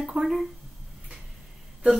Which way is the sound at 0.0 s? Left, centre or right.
Centre.